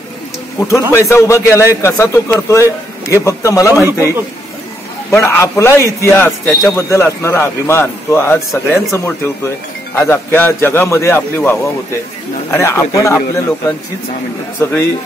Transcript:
कुठून पैसा उभा केलाय, कसा तो करतोय, हे फक्त मला माहित आहे. पण आपला इतिहास, त्याच्याबद्दल असणारा अभिमान तो आज सगळ्यांसमोर ठेवतोय. आज अख्ख्या जगामध्ये आपली वाहवा होते आणि आपण आपल्या लोकांचीच सगळी.